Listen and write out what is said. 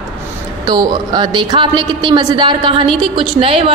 तो देखा आपने कितनी मज़ेदार कहानी थी, कुछ नए।